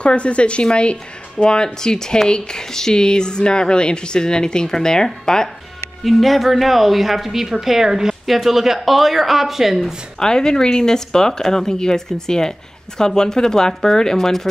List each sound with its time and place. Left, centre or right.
0.0 s speech: left; by 5.5 s centre
6.0 s a woman's voice: centre
10.1 s speech: centre